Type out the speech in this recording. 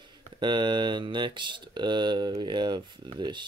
Next, we have this.